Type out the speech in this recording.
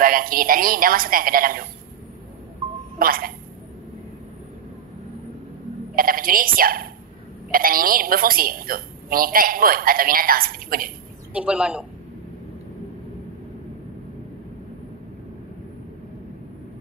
Bahagian kiri tali dan masukkan ke dalam loop. Kemaskan. Ikatan pencuri siap. Ikatan ini berfungsi untuk mengikat bot atau binatang seperti kuda. Timpul Manuk.